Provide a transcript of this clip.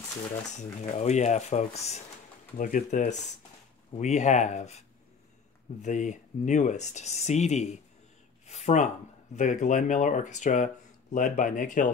See what else is in here. Oh yeah, folks, look at this. We have the newest CD from the Glenn Miller Orchestra, led by Nick.